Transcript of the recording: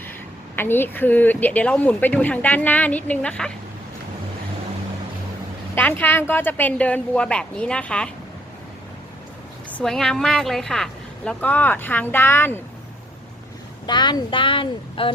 อันนี้คือเดี๋ยวเราหมุนไปดูทางด้านหน้านิดนึงนะคะ ด้านข้างก็จะเป็นเดินบัวแบบนี้นะคะ สวยงามมากเลยค่ะ แล้วก็ทางด้าน